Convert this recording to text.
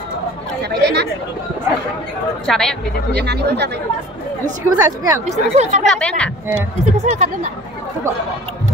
जाबाय दे ना। जाबाय आं गेजेर गेजेर। नेनानैबो जाबाय। बिसोरखौबो जाजोब्बाय आं। बिसोरखौसो होखारबाय आंना। बिसोरखौसो होखारदों ना।